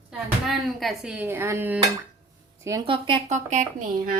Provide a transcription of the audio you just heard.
จากนั้นก็สิอัน เสียงก็แก๊กก็แก๊กนี่หา